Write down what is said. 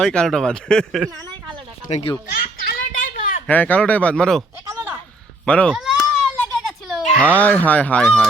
ওই কালোটা বাদ। Thank you. হ্যাঁ, কালোটাই বাদ, মারো মারো। High high high high.